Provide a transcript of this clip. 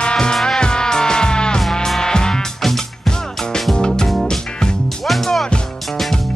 One more.